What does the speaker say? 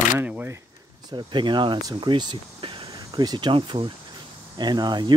Anyway, instead of pigging out on some greasy, greasy junk food. And